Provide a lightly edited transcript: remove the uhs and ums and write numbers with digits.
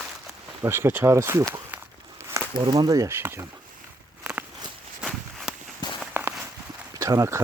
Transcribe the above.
Başka çaresi yok. Ormanda yaşayacağım. Bir tane.